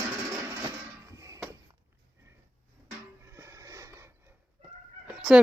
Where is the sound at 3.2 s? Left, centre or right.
Right.